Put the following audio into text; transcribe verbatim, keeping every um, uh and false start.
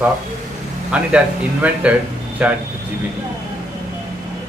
And it has invented Chat G P T.